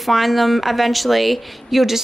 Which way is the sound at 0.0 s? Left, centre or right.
Centre.